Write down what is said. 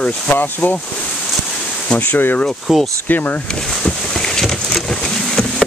As possible. I'm going to show you a real cool skimmer.